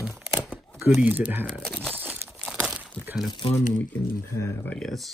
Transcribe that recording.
goodies it has. What kind of fun we can have, I guess.